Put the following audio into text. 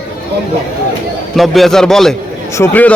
90,000 বলে। সুপ্রিয়।